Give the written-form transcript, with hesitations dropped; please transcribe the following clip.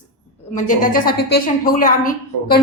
म्हणजे त्याच्यासाठी पेशंट ठेवले आम्ही.